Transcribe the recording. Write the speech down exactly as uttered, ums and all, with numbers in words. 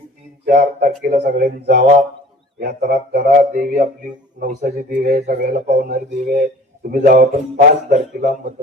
तीन चार तारखेला सगळ्यांनी जावा, यात्रा करा. देवी आपली नवसाची देवी आहे, सगळ्याला पावणारी देवी आहे. तुम्ही जावा, पण पाच तारखेला मत.